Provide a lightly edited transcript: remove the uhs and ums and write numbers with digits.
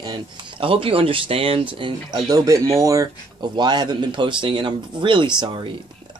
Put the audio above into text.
And I hope you understand and a little bit more of why I haven't been posting, and I'm really sorry.